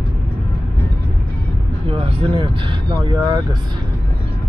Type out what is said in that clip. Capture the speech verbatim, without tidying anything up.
Jo, ziniet, nav jēgas.